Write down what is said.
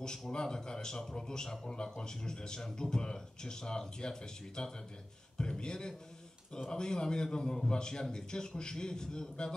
Busculadă care s-a produs acolo la Consiliul Județean după ce s-a încheiat festivitatea de premiere, a venit la mine domnul Vasian Mircescu și mi-a dat